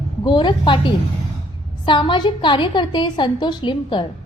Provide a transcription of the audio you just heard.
गोरख पाटील, सामाजिक कार्यकर्ते संतोष लिमकर.